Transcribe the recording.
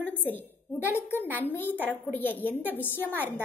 சரி, உடலுக்கு நன்மையை தரக்கூடிய எந்த விஷயமா இருந்தாலும்.